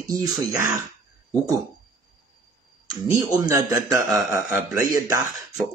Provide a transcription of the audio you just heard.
U verjaar. Hoekom? Nie omdat dit 'n blye dag vir